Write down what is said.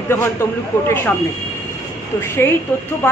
হন তমলুক কোর্টের সামনে। তো সেই তথ্য।